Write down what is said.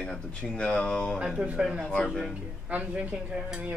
They have the Tsingtao. I prefer not to drink it. I'm drinking currently.